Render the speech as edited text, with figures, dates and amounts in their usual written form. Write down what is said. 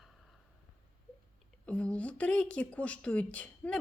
Лотерейки коштують не.